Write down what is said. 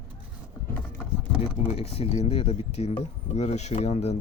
AdBlue eksildiğinde ya da bittiğinde, uyarı ışığı yandığında.